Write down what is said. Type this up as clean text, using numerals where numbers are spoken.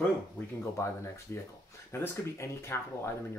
Boom, we can go buy the next vehicle. Now this could be any capital item in your